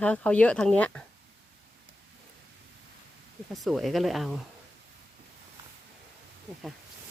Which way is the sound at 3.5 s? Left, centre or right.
Centre.